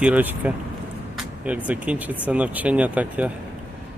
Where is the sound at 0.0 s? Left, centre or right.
Centre.